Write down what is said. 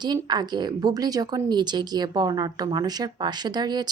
দিন আগে বুবলি যখন নিজে গিয়ে বর্ণাঢ্য মানুষের পাশে দাঁড়িয়েছে।